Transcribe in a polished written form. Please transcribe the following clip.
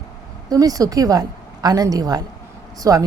तुम्ही सुखी व्हाल, आनंदी व्हाल. स्वामी.